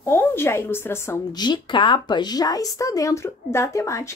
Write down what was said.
Onde a ilustração de capa já está dentro da temática.